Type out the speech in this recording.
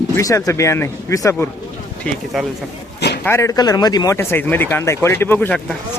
विशालचं बियाणं आहे, विसापूर. ठीक आहे, चालेल चालेल. हा रेड कलर मध्ये मोठ्या साईज मध्ये कांदा आहे. क्वालिटी बघू शकता.